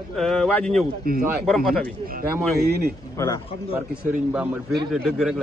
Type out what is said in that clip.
Waa ji ñëwul. Borom oto bi. Témoin yii nii. Voilà. Barki Serigne Bamba, vérité dëgg rek.